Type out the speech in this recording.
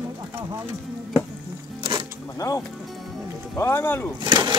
A cavalo em cima do outro aqui. Mas não? Vai, maluco.